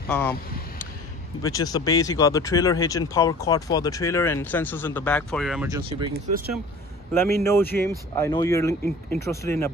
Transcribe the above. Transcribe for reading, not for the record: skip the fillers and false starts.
Which is the base. You got the trailer hitch and power cord for the trailer and sensors in the back for your emergency braking system. Let me know, James. I know you're interested in a